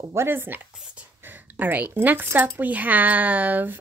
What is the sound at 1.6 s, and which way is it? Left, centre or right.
Speech, right.